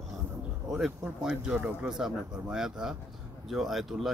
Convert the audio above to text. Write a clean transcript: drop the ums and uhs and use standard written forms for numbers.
और एक और पॉइंट जो डॉक्टर साहब ने फरमाया था, जो आयतुल्लाह।